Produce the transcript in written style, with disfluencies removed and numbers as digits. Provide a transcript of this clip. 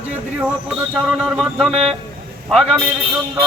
যে দৃঢ় পদচারণার মাধ্যমে আগামীর সুন্দর।